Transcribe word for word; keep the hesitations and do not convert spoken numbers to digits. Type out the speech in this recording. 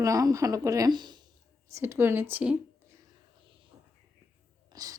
ভালো করে সেট করে নিচ্ছি।